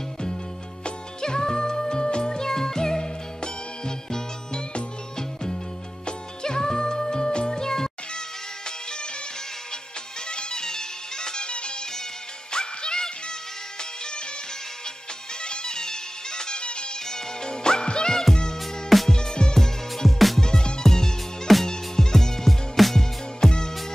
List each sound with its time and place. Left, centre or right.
1.2 s music: left
8.6 s music: left
10.3 s music: left
15.4 s music: left
18.6 s music: centre
19.0 s music: left
20.1 s music: centre
20.3 s music: centre
22.8 s music: centre
23.4 s music: centre